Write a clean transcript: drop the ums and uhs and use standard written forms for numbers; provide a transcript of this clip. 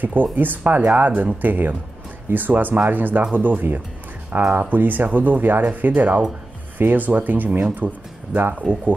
Ficou espalhada no terreno, isso às margens da rodovia. A Polícia Rodoviária Federal fez o atendimento da ocorrência.